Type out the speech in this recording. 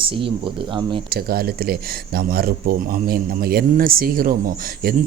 செய்யும்போது, ஆமேன், காலத்திலே நாம் அறுப்போம். ஆமேன். நம்ம என்ன செய்கிறோமோ, எந்த